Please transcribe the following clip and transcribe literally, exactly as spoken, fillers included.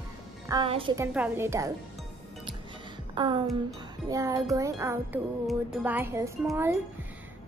Uh, as you can probably tell. Um, we are going out to Dubai Hills Mall.